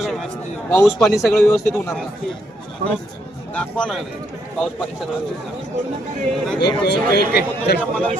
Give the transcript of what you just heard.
पाऊस पाणी सगळं व्यवस्थित होणार का? दाखवा लागले. पाऊस पाणी सगळं व्यवस्थित. ओके.